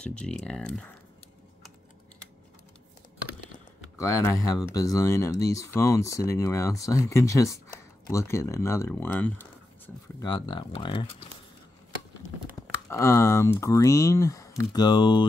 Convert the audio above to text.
To GN. Glad I have a bazillion of these phones sitting around so I can just look at another one. I forgot that wire. Green goes.